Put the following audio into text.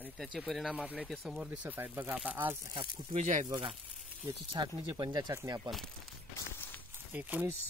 आणि त्याचे परिणाम आपल्या इथे समोर दिसत आहेत. बघा, आता आज ह्या फुटवे जे आहेत बघा, याची छाटणी जी पंजा छाटणी आपण 19.